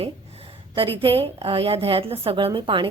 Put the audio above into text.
तर इथे या दह्यातलं सगळं मी पाणी